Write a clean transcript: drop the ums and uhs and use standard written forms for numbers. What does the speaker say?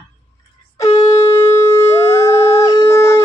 এবার দাদু।